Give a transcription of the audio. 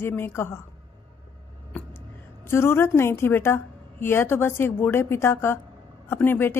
में कहा। जरूरत नहीं थी बेटा, यह तो बस एक बूढ़े पिता का अपने बेटे।